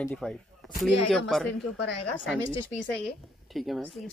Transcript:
95 muslin के ऊपर, muslin के ऊपर आएगा, semi stitch piece है ये। ठीक है मैम।